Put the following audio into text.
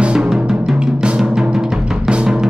(no speech)